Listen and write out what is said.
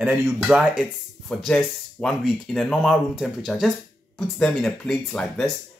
And then you dry it for just 1 week in a normal room temperature. Just put them in a plate like this.